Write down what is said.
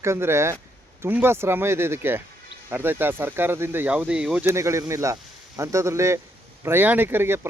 ಯಾಕಂದರೆ ತುಂಬ ಶ್ರಮ ಇದೆ ಇದಕ್ಕೆ, ಅರ್ಥ ಆಯ್ತಾ? ಸರ್ಕಾರದಿಂದ ಯಾವುದೇ ಯೋಜನೆಗಳಿರಲಿಲ್ಲ. ಅಂಥದ್ರಲ್ಲಿ ಪ್ರಯಾಣಿಕರಿಗೆ.